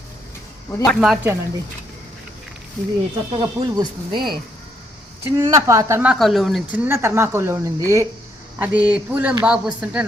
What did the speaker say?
ఉదయం మార్చానండి. ఇది చక్కగా పూలు పూస్తుంది. చిన్న థర్మాకోల్లో ఉండింది, చిన్న థర్మాకోల్లో ఉండింది. అది పూలు ఏం బాగా పూస్తుంటే.